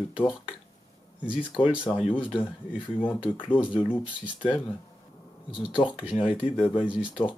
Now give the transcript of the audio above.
The torque. These coils are used if we want to close the loop system. The torque generated by this torque.